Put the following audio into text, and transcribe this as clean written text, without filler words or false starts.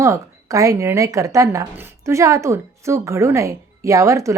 मग काही निर्णय करताना तुझ्या हातून चूक घडू नये यावर तुला.